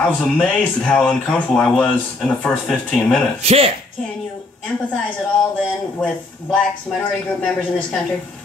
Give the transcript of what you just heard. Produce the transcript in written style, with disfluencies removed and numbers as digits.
I was amazed at how uncomfortable I was in the first 15 minutes. Shit! Can you empathize at all then with blacks, minority group members in this country?